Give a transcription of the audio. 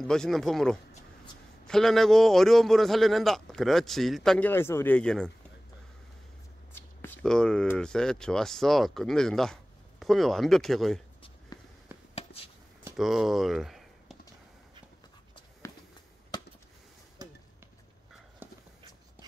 멋있는 폼으로 살려내고 어려운 분은 살려낸다. 그렇지. 1단계가 있어 우리에게는. 둘, 셋. 좋았어. 끝내준다. 폼이 완벽해 거의. 둘.